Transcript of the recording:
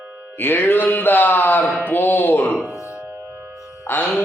எழுந்தாற்போல்.